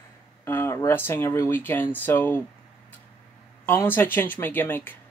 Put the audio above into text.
Wrestling every weekend. So unless I change my gimmick.